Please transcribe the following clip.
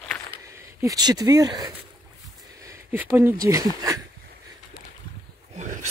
И в четверг, и в понедельник.